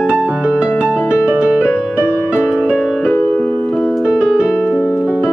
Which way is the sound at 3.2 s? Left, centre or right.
Left.